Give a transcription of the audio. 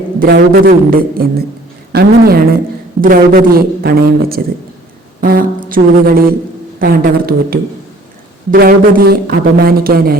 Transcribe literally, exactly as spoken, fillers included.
ദ്രൗപദിയുണ്ട് എന്ന്. അങ്ങനെയാണ് ദ്രൗപദിയെ പണയം വെച്ചത്. ആ ചൂതുകളിയിൽ പാണ്ഡവർ തോറ്റു. ദ്രൗപദിയെ അപമാനിക്കാനായി.